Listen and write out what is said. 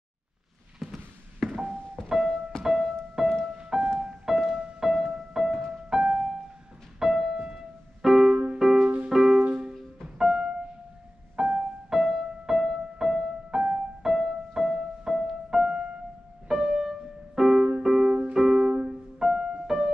(no speech)